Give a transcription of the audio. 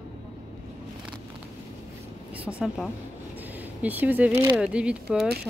Ils sont sympas. Ici vous avez des vides-poches.